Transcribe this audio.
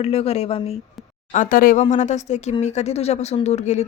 पडलो का रेवा मी? आता रेवा म्हणत असते की मी कधी तुझ्यापासून दूर गेली?